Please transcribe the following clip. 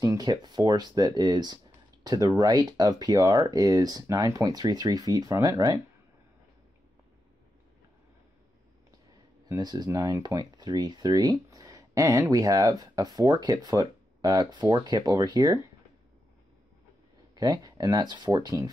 Kip force that is to the right of PR is 9.33 feet from it, right? And this is 9.33. And we have a 4 kip over here, okay, and that's 14.